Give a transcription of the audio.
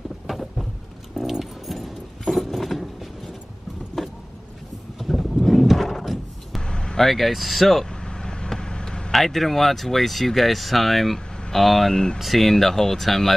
Alright guys, so I didn't want to waste you guys' time on seeing the whole time lapse.